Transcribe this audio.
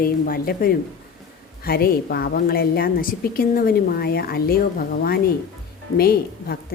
വല്ലഭനും ഹരേ പാപങ്ങളെല്ലാം നശിപ്പിക്കുന്നവനുമായ അല്ലയോ ഭഗവാനെ, മേ.